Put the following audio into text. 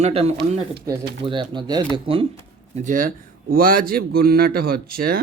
আমি অন্য একটা পেজে বোঝাই আপনাদের। দেখুন যে ওয়াজিব গুন্নাটা হচ্ছে।